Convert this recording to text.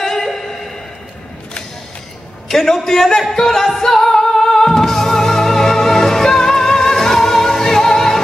Que no tienes corazón.